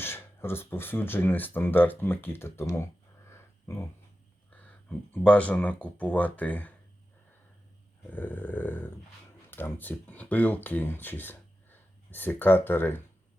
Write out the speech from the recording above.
Розповсюджений стандарт Makita, тому, ну, бажано купувати там ці пилки чи секатори.